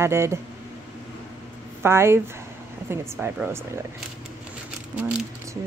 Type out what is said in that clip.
Added 5, I think it's 5 rows. Let me look. 1, 2,